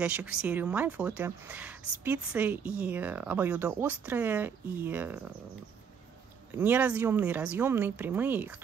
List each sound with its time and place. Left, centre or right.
0.0 s speech: centre
6.5 s speech: centre